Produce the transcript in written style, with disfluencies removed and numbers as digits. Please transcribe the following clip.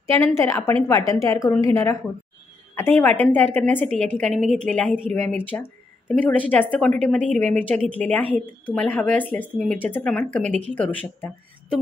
त्यानंतर आपण एक वाटण तयार करून घेणार आहोत. आता हे वाटण तयार करण्यासाठी या ठिकाणी मी घेतलेल्या आहेत हिरव्या मिरच्या. तर मी थोड्याशा जास्त क्वांटिटीमध्ये हिरव्या मिरच्या घेतलेल्या आहेत. तुम्हाला हवे असल्यास तुम्ही मिरच्याचं प्रमाण कमी देखील करू शकता.